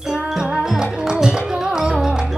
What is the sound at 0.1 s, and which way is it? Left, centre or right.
Music, centre.